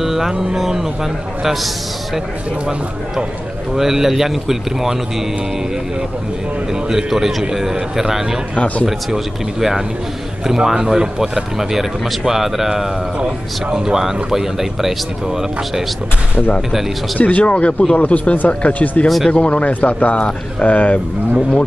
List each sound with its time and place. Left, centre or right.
0.0 s a man's voice: centre
3.7 s speech: centre
6.7 s speech: centre
8.5 s speech: left
8.8 s speech: centre
13.2 s speech: right
17.2 s speech: left
19.0 s speech: centre
19.3 s speech: left